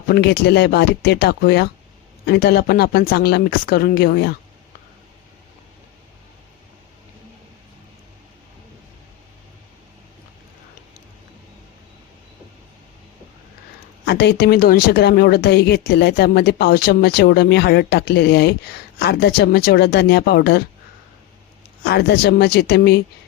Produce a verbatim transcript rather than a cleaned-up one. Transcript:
आपण घेतलेला आहे बारीक, ते टाकूया आणि त्याला पण आपण चांगला मिक्स करून घेऊया. आता इथे मी दोनशे ग्राम एवढं दही घेतलेलं आहे, त्यामध्ये पाव चम्मच एवढं मी हळद टाकलेली आहे, अर्धा चम्मच एवढं धनिया पावडर, अर्धा चम्मच इथे मी.